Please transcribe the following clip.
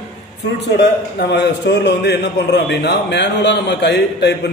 ஃப்ரூட்ஸோட நம்ம ஸ்டோரில் வந்து என்ன பண்ணுறோம் அப்படின்னா, மேனுவலாக நம்ம கை டைப் பண்ணி.